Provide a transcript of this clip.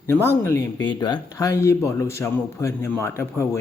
မြန်မာငလျင်ဘေးအတွက် ထိုင်းအရေးပေါ်လှုပ်ရှားမှုအဖွဲ့နှစ်မှ တပ်ဖွဲ့ဝင